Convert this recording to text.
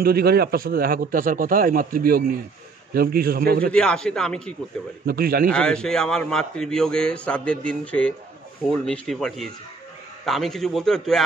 অধিকারী আপনার সাথে দেখা করতে আসার কথা এই মাতৃবিয়োগ নিয়ে, যেরকম কিছু সম্ভব? যদি আসে তা আমি কি করতে পারি? না, কিছু জানিয়েছে? সে আমার মাতৃবিয়োগে শ্রাদ্ধের দিন সে ফুল মিষ্টি পাঠিয়েছে, তা আমি কিছু বলতে পারি? তুই।